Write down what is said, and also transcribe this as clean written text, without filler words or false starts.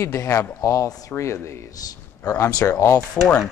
Need to have all three of these, or I'm sorry, all four in